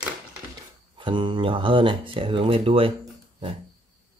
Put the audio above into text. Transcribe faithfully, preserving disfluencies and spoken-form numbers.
Phần nhỏ hơn này sẽ hướng về đuôi. Đấy.